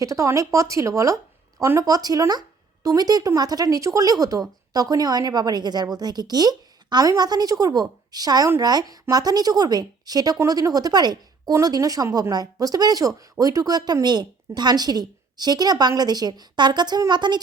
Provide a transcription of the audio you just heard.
সেটা তো অনেক পথ ছিল, বলো? অন্য পথ ছিল না? তুমি তো একটু মাথাটা নিচু করলেই হতো। তখনই অয়নের বাবা রেগে যায়, বলতে থাকে, কি আমি মাথা নিচু করব? সায়ন রায় মাথা নিচু করবে? সেটা কোনোদিনও হতে পারে? কোনোদিনও সম্ভব নয়, বুঝতে পেরেছো? ওইটুকু একটা মেয়ে ধানসিঁড়ি, সে কিনা বাংলাদেশের, তার কাছে আমি মাথা নিচু।